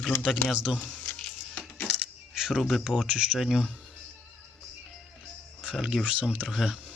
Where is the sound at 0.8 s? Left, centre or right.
Left.